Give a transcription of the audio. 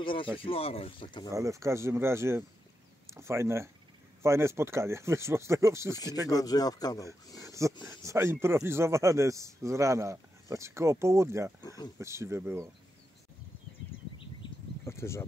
Zaraz Taki. Floara jest taka. Ale w każdym razie fajne, fajne spotkanie wyszło z tego wszystkiego. Andrzeja w kanał. Zaimprowizowane z rana. Znaczy koło południa właściwie było. A te żaby.